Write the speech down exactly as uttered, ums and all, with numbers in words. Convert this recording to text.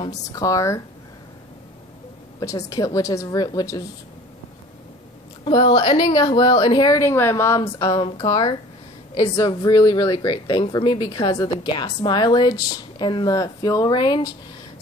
Car, which has killed, which is which is well, ending uh, well, inheriting my mom's um car is a really, really great thing for me because of the gas mileage and the fuel range.